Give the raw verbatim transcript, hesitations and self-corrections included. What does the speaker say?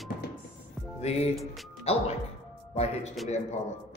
The L-Bike by H W M Palmer.